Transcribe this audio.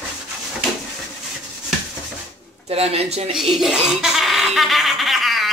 Did I mention ADHD?